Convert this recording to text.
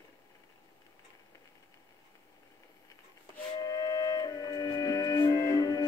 (no speech)